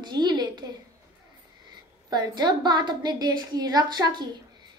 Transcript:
जी लेते, पर जब बात अपने देश की रक्षा की।